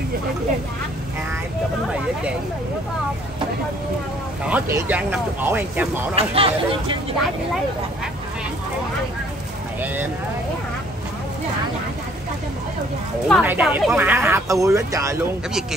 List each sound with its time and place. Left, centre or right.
4.5 s speech: centre
6.1 s speech: centre
13.3 s speech: centre